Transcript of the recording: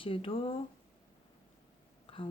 도.